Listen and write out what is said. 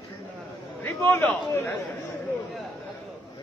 हरि बोलो।